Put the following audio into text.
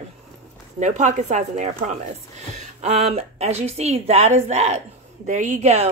No pocket size in there, I promise. As you see, that is that. There you go.